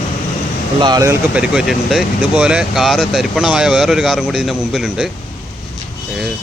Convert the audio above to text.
ഉള്ള ആളുകൾക്ക് പരിക്ക് പറ്റിയിട്ടുണ്ട്. ഇതുപോലെ കാറ് തരിപ്പണമായ വേറൊരു കാറും കൂടി ഇതിന്റെ മുമ്പിലുണ്ട്.